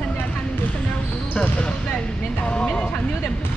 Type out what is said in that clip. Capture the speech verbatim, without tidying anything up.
参加他那个三点五路都在里面打，里面的场地有点不。